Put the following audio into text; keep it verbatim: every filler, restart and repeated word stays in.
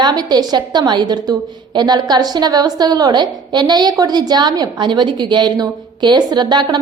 ജാമ്യത്തെ ശക്തമായി എതിർത്തു. എന്നാൽ കർശന വ്യവസ്ഥകളോടെ N I A കോടതി ജാമ്യം അനുവദിക്കുകയായിരുന്നു. കേസ് റദ്ദാക്കണം.